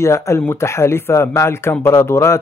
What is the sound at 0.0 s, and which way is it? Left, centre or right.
Speech, left.